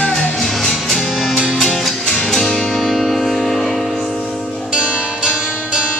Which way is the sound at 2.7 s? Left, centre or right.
Centre.